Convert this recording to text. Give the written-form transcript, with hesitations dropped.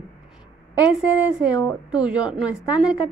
Ese deseo tuyo no está en el